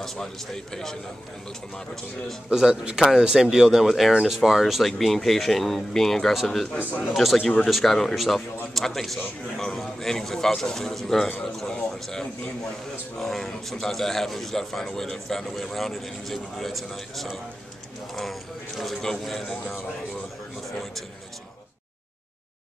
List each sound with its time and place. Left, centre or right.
2.5 s a man's voice: centre
6.9 s a man's voice: left
7.2 s a man's voice: centre
11.2 s speech: left
11.6 s a man's voice: centre
18.8 s speech: centre